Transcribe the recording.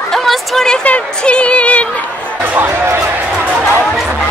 Almost 2015!